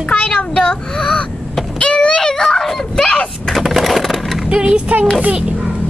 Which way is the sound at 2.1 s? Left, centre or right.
Centre.